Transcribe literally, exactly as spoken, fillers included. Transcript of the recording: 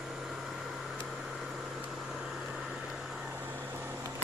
(no speech)